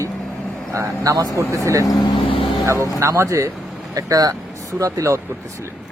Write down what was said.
নামাজ পড়তেছিলেন এবং নামাজে একটা সূরা তিলাওয়াত করতেছিলেন।